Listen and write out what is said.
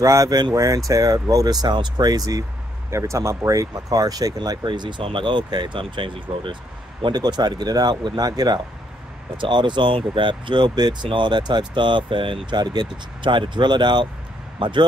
Driving, wear and tear, rotor sounds crazy. Every time I brake, my car is shaking like crazy. So I'm like, okay, time to change these rotors. Went to go try to get it out, would not get out. Went to AutoZone to grab drill bits and all that type stuff and try to drill it out. My drill